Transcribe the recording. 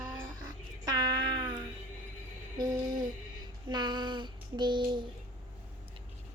ตา มี มาดี